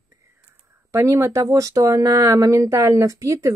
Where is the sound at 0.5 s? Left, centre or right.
Right.